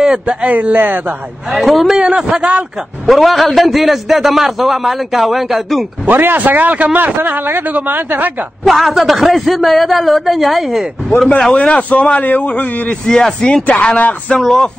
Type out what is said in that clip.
Ay leedahay Kulmiyana 9-ka. War waa qaldantiina, 8-da Maarso waa maalinka haweenka adduunka. Waryaa, 9-ka Maarsanaha laga dhigo maalinta ragga. Waxaasad akhraysin mayadaa loo dhan yahay he. War madaxweynaha Soomaaliya wuxuu yidhi siyaasiyiinta xanaaqsan loo.